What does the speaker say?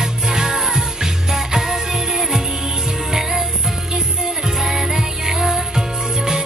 나 아직은 아니지만 숨길 순 없잖아요. 수줍은.